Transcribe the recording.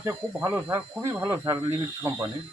খুব ভালো সার, খুবই ভালো সার লিমিক্স কোম্পানির।